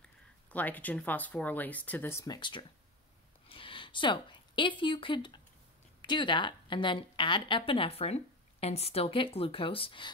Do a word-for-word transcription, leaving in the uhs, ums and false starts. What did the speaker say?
glycogen phosphorylase to this mixture. So if you could do that and then add epinephrine and still get glucose,